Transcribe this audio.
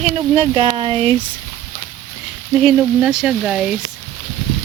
Hinog na, guys. Nahinog na siya, guys.